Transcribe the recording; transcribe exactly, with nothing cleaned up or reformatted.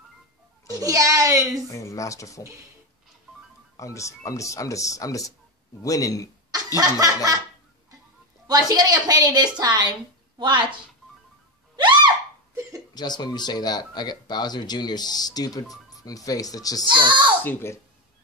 Yes. I am masterful. I'm just, I'm just, I'm just, I'm just winning, eating right now. Watch, you're gonna get plenty this time. Watch. Just when you say that, I get Bowser Junior's stupid face that's just so No! stupid.